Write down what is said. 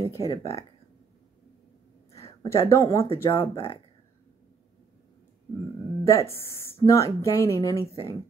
Communicated back. Which I don't want the job back. That's not gaining anything.